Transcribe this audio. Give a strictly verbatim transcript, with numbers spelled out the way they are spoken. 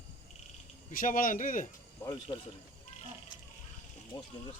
ವಿಷ ಭಾಳ ಅನ್ರಿ ಇದು? ಭಾಳ ವಿಷಕಾರಿ ಸರ್ ಇದು, ಮೋಸ್ಟ್ ಡೇಂಜರ್.